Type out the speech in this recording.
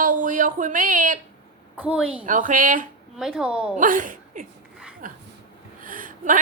อุยคุยไม่เอก คุย โอเค ไม่โทร ไม่ ไม่